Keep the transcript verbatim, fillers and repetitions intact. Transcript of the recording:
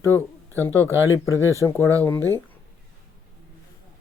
ఎంతో ఖాళీ ప్రదేశం కూడా ఉంది.